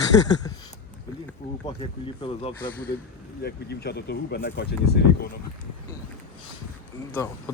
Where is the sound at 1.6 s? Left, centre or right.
Centre.